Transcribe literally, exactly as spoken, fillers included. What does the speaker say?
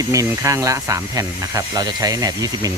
มิลข้างละ สาม แผ่นนะครับ เราจะใช้แหนบ ยี่สิบ มิล